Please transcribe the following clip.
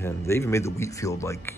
And they even made the wheat field like